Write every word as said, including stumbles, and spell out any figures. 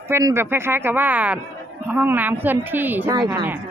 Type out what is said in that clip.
เป็นแบบคล้ายๆกับว่าห้องน้ำเคลื่อนที่ใช่ไหมคะเนี่ย